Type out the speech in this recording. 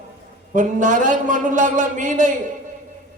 पण नारायण म्हणू लागला, मी नाही.